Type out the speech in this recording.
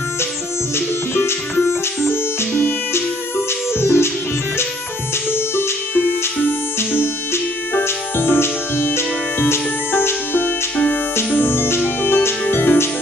(no speech)